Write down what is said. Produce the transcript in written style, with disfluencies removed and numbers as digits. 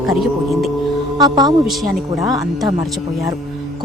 కరిగిపోయింది. ఆ పాము విషయాన్ని కూడా అంతా మర్చిపోయారు.